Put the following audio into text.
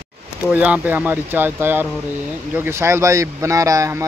तो यहाँ पे हमारी चाय तैयार हो रही है, जो कि साहिल भाई बना रहा है हमारे।